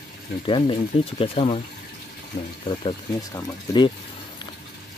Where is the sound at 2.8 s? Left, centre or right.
Centre.